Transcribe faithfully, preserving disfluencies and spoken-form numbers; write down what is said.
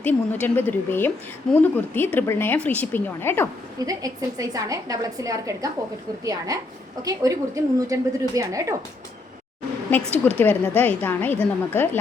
മുന്നൂറ്റൻപത് രൂപയും മൂന്ന് kurti triple nine free ഷിപ്പിംഗുമാണ് കേട്ടോ. ഇത് എക്സൽ സൈസ് ആണ്. ഡബിൾ എക്സൽ എടുക്കാം. പോക്കറ്റ് കുർത്തിയാണ്. ഓക്കെ, ഒരു കുർത്തി മുന്നൂറ്റൻപത് രൂപയാണ് കേട്ടോ. നെക്സ്റ്റ് കുർത്തി വരുന്നത് ഇതാണ്. ഇത് നമുക്ക്.